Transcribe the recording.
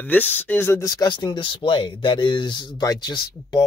This is a disgusting display that is like just